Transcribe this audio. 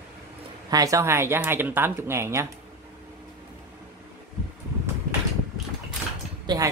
262 giá 280.000 nha. Tới.